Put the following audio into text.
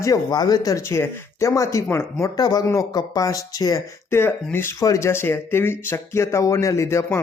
જે વાવેતર છે તેમાંથી પણ મોટાભાગનો કપાસ છે તે નિષ્ફળ જશે તેવી શક્યતાઓને લીધે પણ.